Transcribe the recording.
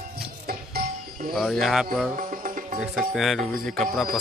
और यहाँ पर देख सकते हैं रूबी जी कपड़ा।